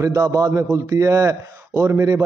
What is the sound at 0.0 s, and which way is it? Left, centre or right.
A man's voice, right.